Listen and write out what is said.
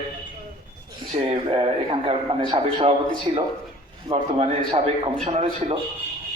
সে এখানকার মানে সাবেক সভাপতি ছিল, বর্তমানে সাবেক কমিশনারও ছিল।